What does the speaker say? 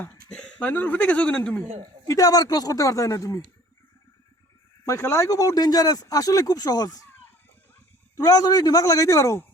লাইনের উপরে গেছো কিনা তুমি, এটা আবার ক্রস করতে পারতায় না তুমি। ভাই, খেলা এগু বহুত ডেঞ্জারাস, আসলে খুব সহজ। তোরা যদি দিমাগ লাগাইতে পারো।